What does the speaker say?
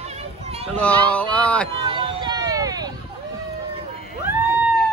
Hello. Hi.